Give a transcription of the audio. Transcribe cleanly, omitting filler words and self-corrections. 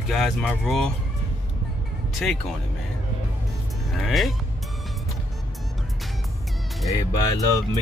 Guys, my raw take on it, man. All right. Everybody love.